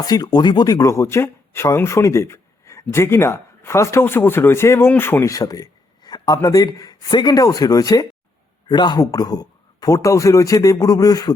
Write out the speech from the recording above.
রাশির অধিপতি গ্রহ হচ্ছে স্বয়ং শনিদেব, যে কিনা ফার্স্ট হাউসে বসে রয়েছে এবং শনির সাথে। আপনাদের সেকেন্ড হাউসে রয়েছে রাহু গ্রহ, ফোর্থ হাউসে রয়েছে দেবগুরু বৃহস্পতি।